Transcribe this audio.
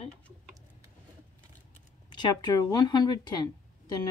Chapter 110. The